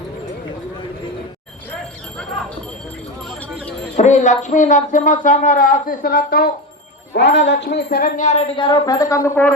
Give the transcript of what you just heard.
శ్రీ లక్ష్మీ నరసింహస్వామి వారి ఆశీస్సులతో గోన లక్ష్మీ శరణ్యారెడ్డి గారు పెదకందుకూరు.